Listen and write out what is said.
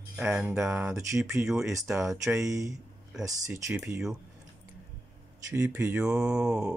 And the GPU is the J, let's see, GPU.